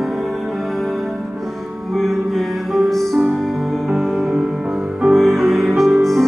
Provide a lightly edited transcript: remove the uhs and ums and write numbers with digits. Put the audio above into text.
We'll gather soon where angels.